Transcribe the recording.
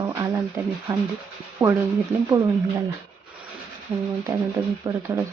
आला आणि त्यांनी फांदी ओढून घेतली आणि पळून गेला. आणि मग त्यानंतर मी परत थोडंसं.